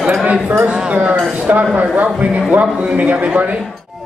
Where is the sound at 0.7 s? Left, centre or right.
Right.